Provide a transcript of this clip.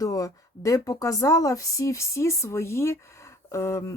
Де показала всі-всі свої.